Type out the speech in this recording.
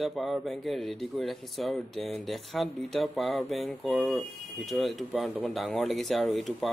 Power বেংকে ready কৰি ৰাখিছোঁ আৰু দেখাত দুইটা পাৱাৰ বেংকৰ ভিতৰত এইটো পাৱাৰ ডাঙৰ লাগিছে আৰু এইটো পাৱাৰ।